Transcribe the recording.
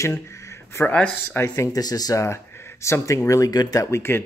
For us, I think this is something really good that we could.